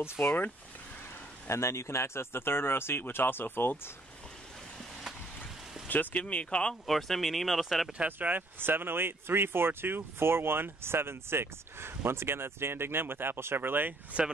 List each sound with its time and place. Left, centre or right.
0.2 s speech: left
1.5 s speech: left
5.9 s speech: left
6.7 s speech: centre
8.2 s speech: right